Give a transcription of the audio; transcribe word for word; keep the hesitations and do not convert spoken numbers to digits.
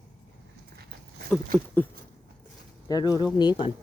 เดี๋ยวดูลูกนี้ก่อน